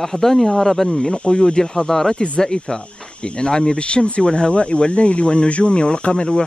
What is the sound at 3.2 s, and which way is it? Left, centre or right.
Speech, left.